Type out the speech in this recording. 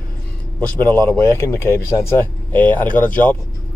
Must have been a lot of work in the Kirkby Centre, and I got a job.